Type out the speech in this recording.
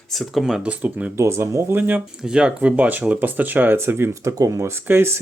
Сіткомет доступний до замовлення. Як ви бачили, постачається він в такому ось кейсі.